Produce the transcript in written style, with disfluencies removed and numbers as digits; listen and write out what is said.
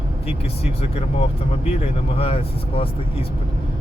Тільки сів за кермо автомобіля і намагається скласти іспит.